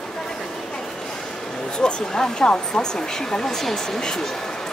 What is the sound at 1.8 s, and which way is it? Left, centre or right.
Speech, left.